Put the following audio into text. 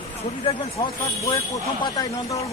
ছবি দেখবেন সহজ পাঠ বইয়ের প্রথম পাতায় নন্দলাল।